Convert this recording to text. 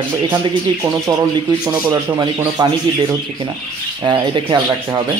এখান থেকে কি কোনো তরল লিকুইড কোনো পদার্থ মানে কোনো পানি কি বের হচ্ছে কিনা এটা খেয়াল রাখতে হবে।